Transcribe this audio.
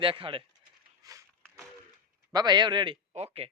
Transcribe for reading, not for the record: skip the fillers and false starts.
દેખાડે બાબા, એવ ready, okay.